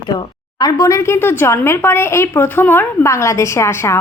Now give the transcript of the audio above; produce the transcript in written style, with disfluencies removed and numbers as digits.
আর বোনের কিন্তু জন্মের পরে এই প্রথম ওর বাংলাদেশে আসা।